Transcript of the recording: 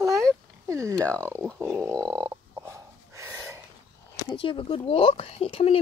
Hello? Hello. Oh. Did you have a good walk? You coming in?